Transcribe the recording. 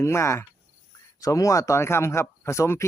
มา สมงัวตอนค่ำครับ ผสม